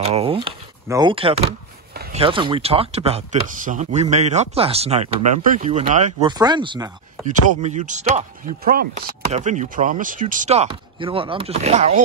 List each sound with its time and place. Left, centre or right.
0.0 s speech: centre